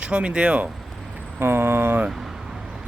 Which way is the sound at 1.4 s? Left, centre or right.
Right.